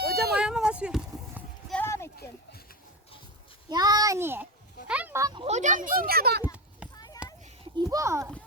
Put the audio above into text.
Hocam ayağıma basıyor. Devam ettim. Yani. Hem ben hocam deyince ben. İbo.